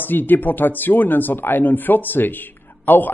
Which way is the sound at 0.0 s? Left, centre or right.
Left.